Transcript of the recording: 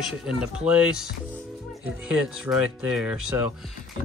Push it into place. It hits right there. So you